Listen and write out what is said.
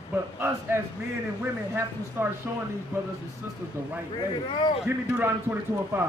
But us as men and women have to start showing these brothers and sisters the right way. Give me Deuteronomy 22:5.